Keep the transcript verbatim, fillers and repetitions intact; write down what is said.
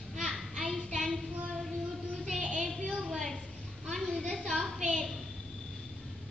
Uh, I stand for you to say a few words on uses of pear.